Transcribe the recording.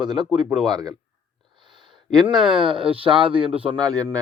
குறிப்பிடுவார்கள். என்ன ஷாது என்று சொன்னால் என்ன?